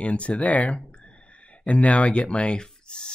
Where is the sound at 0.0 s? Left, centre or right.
Left.